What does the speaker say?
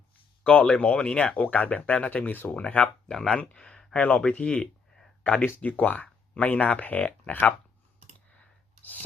ก็เลยมองว่าวันนี้เนี่ยโอกาสแบ่งแต้มน่าจะมีสูงนะครับ ดังนั้นให้เราไปที่ กาดิสดีกว่าไม่น่าแพ้นะครับ